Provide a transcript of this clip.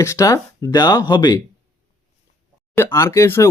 Extra দেওয়া হবে। RKSY।